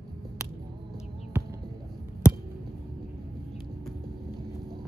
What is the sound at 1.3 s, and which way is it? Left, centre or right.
Basketball bounce, centre.